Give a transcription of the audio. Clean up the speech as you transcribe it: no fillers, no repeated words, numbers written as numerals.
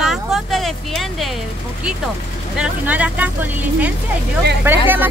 Casco te defiende poquito, pero si no eras casco ni licencia, yo. Pero es que más